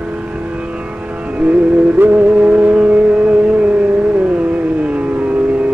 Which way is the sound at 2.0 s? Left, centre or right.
Right.